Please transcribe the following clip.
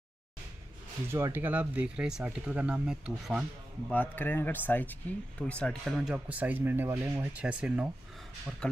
ये जो आर्टिकल आप देख रहे हैं, इस आर्टिकल का नाम है तूफ़ान। बात करें अगर साइज़ की तो इस आर्टिकल में जो आपको साइज़ मिलने वाले हैं वो है 6 से 9 और कलर।